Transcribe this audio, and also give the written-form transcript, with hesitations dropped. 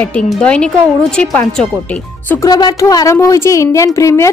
Batting, ଦୈନିକ ଉଡୁଛି 5 କୋଟି। ଶୁକ୍ରବାରଠୁ ଆରମ୍ଭ ହୋଇଛି ଇଣ୍ଡିଆନ୍ ପ୍ରିମିୟର।